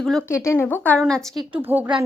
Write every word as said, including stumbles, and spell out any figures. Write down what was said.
এগুলো কেটে নেব, কারণ আজকে একটু ভোগ রান্না।